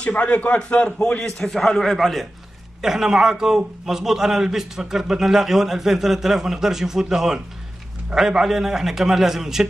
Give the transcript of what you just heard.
عليكم أكثر هو اللي يستحي في حاله وعيب عليه. إحنا معاكم مزبوط. أنا لبست فكرت بدنا نلاقي هون 2000 3000 ما نقدرش نفوت لهون، عيب علينا إحنا كمان لازم نشد.